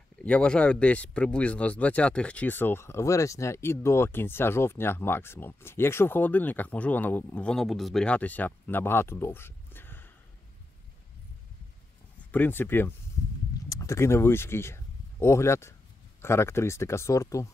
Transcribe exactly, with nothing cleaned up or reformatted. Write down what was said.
Я вважаю, десь приблизно з двадцятих чисел вересня і до кінця жовтня максимум. Якщо в холодильниках, можливо, воно, воно буде зберігатися набагато довше. В принципі, такий невеличкий огляд, характеристика сорту.